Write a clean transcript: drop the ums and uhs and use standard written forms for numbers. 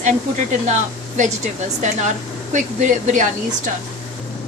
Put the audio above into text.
And put it in the vegetables. Then our quick biryani is done.